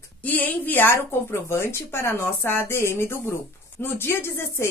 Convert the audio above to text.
E enviar o comprovante para a nossa ADM do grupo. No dia 16